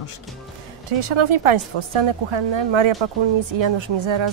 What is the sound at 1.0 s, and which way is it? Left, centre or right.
Speech, right.